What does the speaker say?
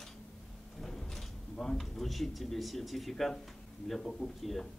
Банк вручит тебе сертификат для покупки.